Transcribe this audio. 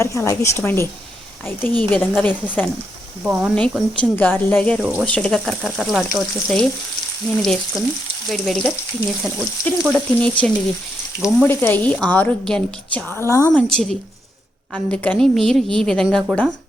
అలాగే ఇష్టమండి. అయితే ఈ విధంగా వేసేసాను. బాగున్నాయి. కొంచెం గారెలాగే రోస్టెడ్గా కరకరకరలాడుతూ వచ్చేసాయి. నేను వేసుకుని వేడివేడిగా తినేసాను. ఒత్తిడి కూడా తినేయచ్చండి ఇవి. గుమ్మడికాయ ఆరోగ్యానికి చాలా మంచిది. అందుకని మీరు ఈ విధంగా కూడా.